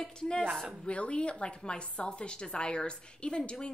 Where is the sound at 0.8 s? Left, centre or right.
Left.